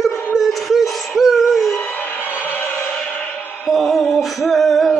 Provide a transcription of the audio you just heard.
Flétrissure. Enfer.